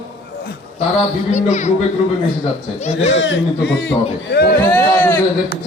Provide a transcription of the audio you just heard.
তারা বিভিন্ন গ্রুপে গ্রুপে মিশে যাচ্ছে, এদেরকে চিহ্নিত করতে হবে। প্রথম কাজ হচ্ছে এদেরকে।